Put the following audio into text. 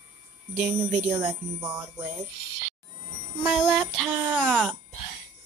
Doing a video that's involved with my laptop.